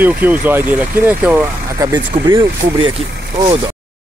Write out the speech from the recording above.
O que o zóio dele aqui, né? Que eu acabei descobrindo, cobri aqui. Ô, dó.